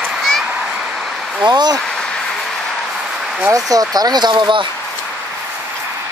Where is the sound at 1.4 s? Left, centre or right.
Right.